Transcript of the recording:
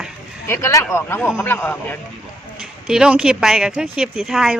เห็ดกำลังออกนะโงกกำลังออกเดี๋ยวนี้ ที่ลงคลิปไปก็คือคลิปที่ถ่าย